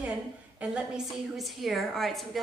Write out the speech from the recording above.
In and let me see who's here. All right, so we got